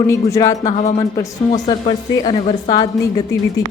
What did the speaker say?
ગુજરાતના હવામાન પર શું અસર પડશે અને વરસાદની ગતિવિધિ?